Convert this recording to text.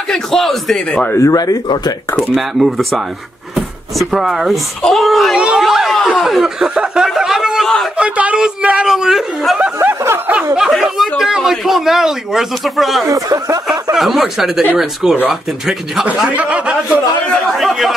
Fucking close, David. All right, you ready? Okay, cool. Matt, move the sign. Surprise. Oh my god! I thought it was Natalie. I looked there, I'm like, cool, Natalie, where's the surprise? I'm more excited that you were in School of Rock than Drake and Josh. I know, that's what I was thinking about.